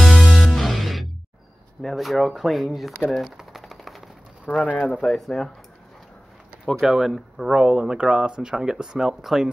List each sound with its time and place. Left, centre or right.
0.0 s music: centre
1.8 s speech: centre
3.3 s typewriter: centre
4.5 s speech: left
5.0 s speech: centre
6.6 s speech: centre
7.5 s speech: centre